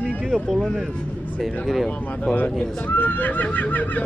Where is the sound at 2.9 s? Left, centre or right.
Left.